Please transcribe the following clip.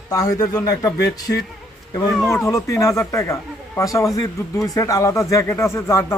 তাহিদের জন্য একটা বেডশিট এবং মোট হলো 3000 টাকা। পাশাপাশি দুই সেট আলাদা জ্যাকেট আছে যার দাম।